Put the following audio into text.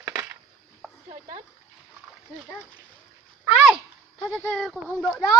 Trời đất. Trời đất. Ê, thôi thôi thôi, không đội đâu.